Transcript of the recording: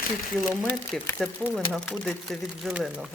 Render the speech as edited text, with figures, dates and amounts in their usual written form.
Кілометрів це поле знаходиться від Зеленого.